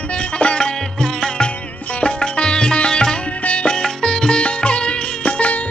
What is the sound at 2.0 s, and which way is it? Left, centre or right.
Sitar, left.